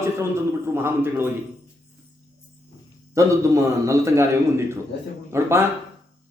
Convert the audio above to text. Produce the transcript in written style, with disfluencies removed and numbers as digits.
ಚಿತ್ರವನ್ನು ತಂದುಬಿಟ್ರು ಮಹಾಮಂತ್ರಿಗಳು ಹೋಗಿ. ತಂದದ್ದು ನಲ್ಲತಂಗಾರಿ ಮುಂದಿಟ್ರು. ನೋಡಪ್ಪ.